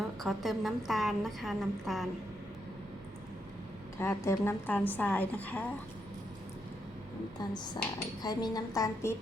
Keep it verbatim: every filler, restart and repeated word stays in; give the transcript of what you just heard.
ขอเติมน้ำตาลนะคะ น้ำตาล ค่ะ เติมน้ำตาลทรายนะคะ น้ำตาลทราย ใครมีน้ำตาลปี๊บ